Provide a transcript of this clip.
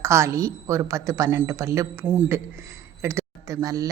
தக்காளி, ஒரு 10-12 பல் பூண்டு எடுத்து மெல்ல.